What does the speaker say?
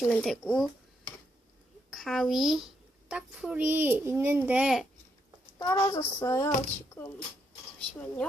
되고, 가위, 딱풀이 있는데 떨어졌어요. 지금 잠시만요.